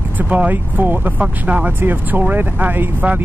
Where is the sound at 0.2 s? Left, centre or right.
Right.